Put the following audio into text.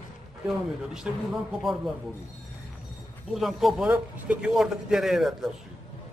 Devam ediyordu. İşte buradan kopardılar boruyu. Buradan koparıp işte ki oradaki dereye verdiler suyu.